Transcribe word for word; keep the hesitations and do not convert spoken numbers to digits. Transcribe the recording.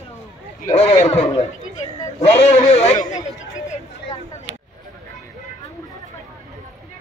வர சொல்லுங்க. வர வழி.